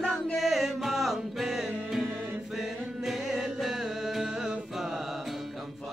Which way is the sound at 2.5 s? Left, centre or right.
Centre.